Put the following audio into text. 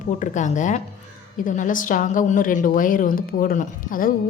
போட்டிருக்காங்க. இது நல்லா ஸ்ட்ராங்காக இன்னும் 2 ஒயர் வந்து போடணும். அதாவது.